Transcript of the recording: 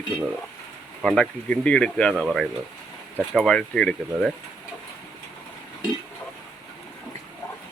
പണ്ടൊക്കെ കിണ്ടിയെടുക്കുക എന്നാണ് പറയുന്നത്, ചക്ക വഴറ്റിയെടുക്കുന്നത്.